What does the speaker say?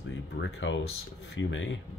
The Brickhouse Fume.